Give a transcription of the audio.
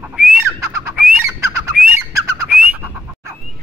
(no speech)